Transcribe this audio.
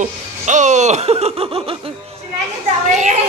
Oh. Should I get that way?